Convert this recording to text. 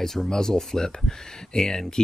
Muzzle flip and keep.